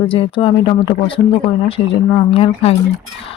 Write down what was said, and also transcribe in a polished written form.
যেহেতু আমি টমেটো পছন্দ করি না, সেই জন্য আমি আর খাইনি।